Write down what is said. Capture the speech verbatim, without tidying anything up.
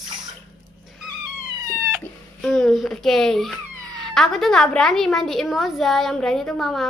Hmm, oke. Aku tuh nggak berani mandiin Moza, yang berani tuh mama.